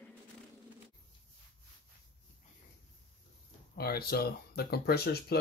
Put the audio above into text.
Alright, so the compressor is plugged.